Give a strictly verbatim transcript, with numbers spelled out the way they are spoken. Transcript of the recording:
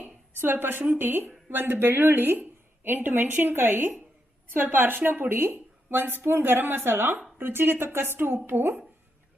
ಸ್ವಲ್ಪ ಶುಂಠಿ, ಒಂದು ಬೆಳ್ಳುಳ್ಳಿ, ಎಂಟು ಮೆಣಸಿನ್ಕಾಯಿ, ಸ್ವಲ್ಪ ಅರಿಶಿನ ಪುಡಿ, ಒಂದು ಸ್ಪೂನ್ ಗರಂ ಮಸಾಲ, ರುಚಿಗೆ ತಕ್ಕಷ್ಟು ಉಪ್ಪು.